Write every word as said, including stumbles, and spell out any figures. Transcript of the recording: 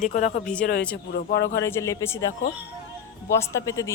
দেখো দেখো ভিজে রয়েছে পুরো। বড় ঘরে যে লেপেছি দেখো, বস্তা পেতে দিয়ে।